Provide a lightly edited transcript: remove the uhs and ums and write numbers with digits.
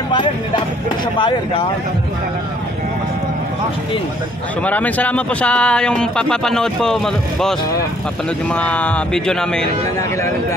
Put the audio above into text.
Buyer, nilapit ko na sa buyer. So maraming salamat po sa yung papapanood po, boss. Papanood yung mga video namin.